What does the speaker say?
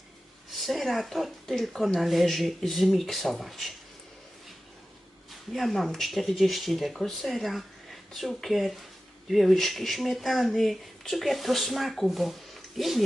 Sera to tylko należy zmiksować. Ja mam 40 deko sera, cukier, 2 łyżki śmietany, cukier do smaku, bo jedni